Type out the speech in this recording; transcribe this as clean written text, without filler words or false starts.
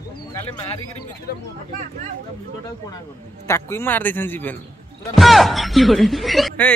କାଲି ମାରିକିରି ପିଚିଟା ମୁହଁ ଫଟେଇ ମୁଣ୍ଡଟାକୁ କଣା କରିଦେଇଛି। ତାକୁ ବି ମାରି ଦେଇଛନ୍ତି, ଯିବେନି।